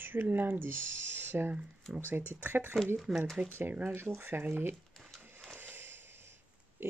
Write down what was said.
Lundi. Donc ça a été très très vite malgré qu'il y a eu un jour férié.